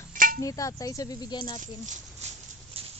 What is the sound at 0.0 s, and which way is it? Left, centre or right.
Cutlery, left.